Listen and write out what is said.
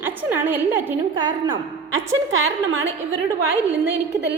അച്ഛനാണ് എല്ലാറ്റിനും കാരണം. അച്ഛൻ കാരണമാണ് ഇവരുടെ വായിൽ നിന്ന് എനിക്കിതെല്ലാം.